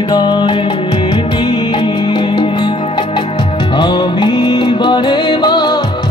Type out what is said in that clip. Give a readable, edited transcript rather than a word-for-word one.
হৃদয়ে নিয়ে আমি বারে।